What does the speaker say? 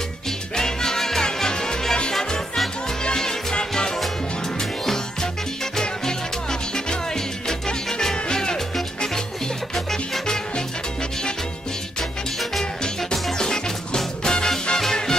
Ven a bailar la cumbia, sabrosa cumbia del Salvador.